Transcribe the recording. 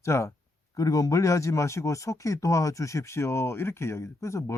자, 그리고 멀리하지 마시고 속히 도와주십시오. 이렇게 이야기죠. 그래서.